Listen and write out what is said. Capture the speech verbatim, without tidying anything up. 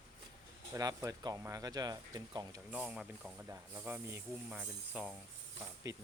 เวลาเปิดกล่องมาก็จะเป็นกล่องจากนอกมาเป็นกล่องกระดาษ แล้วก็มีหุ้มมาเป็นซองฝาปิด